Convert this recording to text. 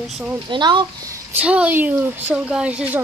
And I'll tell you. So guys, this is our